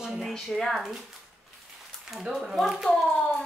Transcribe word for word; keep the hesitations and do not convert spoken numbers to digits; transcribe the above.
Con i cereali. Adoro. Molto.